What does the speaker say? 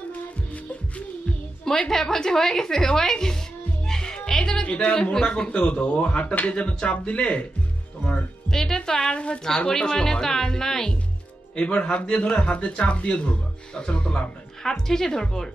মই ভাই বলছে হয়ে গেছে, হয়ে গেছে। এই জন্য এটা মোটা করতে হতো, ও হাতটা দিয়ে যেন চাপ দিলে তোমার। এটা তো আর হচ্ছে পরিমাণে তো আর নাই। এবার হাত দিয়ে ধরে, হাত দিয়ে চাপ দিয়ে ধরবা, তাছাড়া তো লাভ নাই। হাত ঠেসে ধরবো।